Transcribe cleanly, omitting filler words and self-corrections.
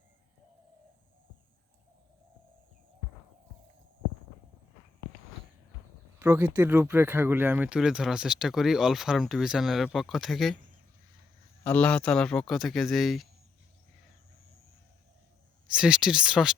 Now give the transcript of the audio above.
প্রকৃতির রূপরেখাগুলি আমি তুলে ধরার চেষ্টা করি all farm TV চ্যানেলের পক্ষ থেকে। আল্লাহ তাআলার পক্ষ থেকে যেই সৃষ্টির স্রষ্টা।